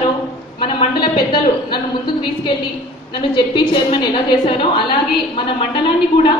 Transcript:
మన మండల పెద్దలు నన్ను ముందుకు తీసుకెళ్లి నన్ను జెడ్పీ చైర్మన్ ఎలా చేశారో అలాగే మన మండలాన్ని కూడా.